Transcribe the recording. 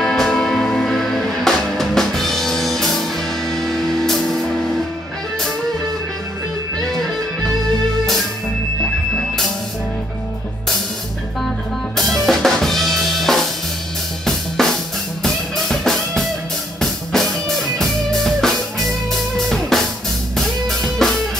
(no speech)